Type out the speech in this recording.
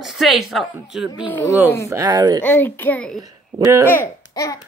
Say something to the people, little virus. Okay. Yeah.